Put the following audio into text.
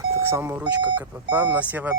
Так само ручка КПП. У нас є.